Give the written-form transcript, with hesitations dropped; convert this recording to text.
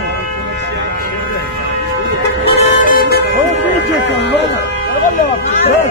(no speech)